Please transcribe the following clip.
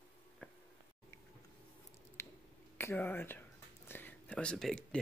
God, that was a big day.